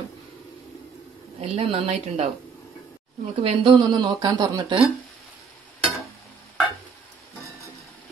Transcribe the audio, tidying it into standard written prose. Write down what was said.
എല്ലാം നന്നായിട്ടുണ്ടാവും. നമുക്ക് വെന്തോന്നൊന്ന് നോക്കാൻ തുറന്നിട്ട്.